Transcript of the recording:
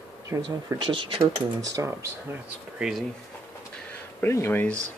Turns on for just a chirp and then stops. That's crazy. But anyways,